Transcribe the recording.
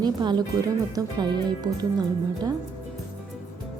పాలకూర మొత్తం ఫ్రై అయిపోతుంది అనమాట.